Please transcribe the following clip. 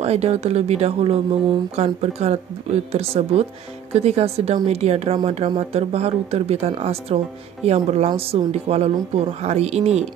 Idol terlebih dahulu mengumumkan perkara tersebut ketika sedang media drama-drama terbaru terbitan Astro yang berlangsung di Kuala Lumpur hari ini.